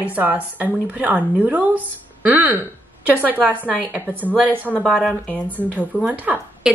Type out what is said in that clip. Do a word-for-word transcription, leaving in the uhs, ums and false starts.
Sauce, and when you put it on noodles, mmm. Just like last night, I put some lettuce on the bottom and some tofu on top. It's